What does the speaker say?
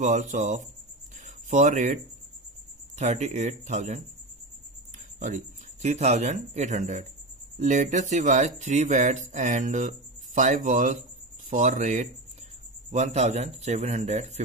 Balls of for rate 38,000, sorry, 3,800. Later she buys 3 bats and 5 balls for rate 1,750.